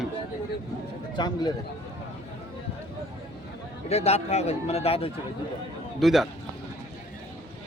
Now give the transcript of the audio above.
চামগুলো দেখেন। এটা দাঁত খাওয়া ভাই, মানে দাঁত হয়েছে ভাই দুটো। দুই দাঁত।